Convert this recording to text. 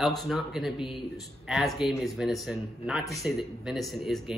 Elk's not going to be as gamey as venison. Not to say that venison is gamey.